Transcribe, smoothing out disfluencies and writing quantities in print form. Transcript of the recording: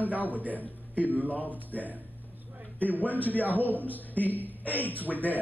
Out with them. He loved them. He went to their homes. He ate with them.